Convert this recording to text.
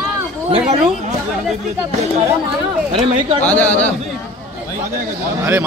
मैं काटूं? अरे मैं ही काटूं। आजा आजा। अरे।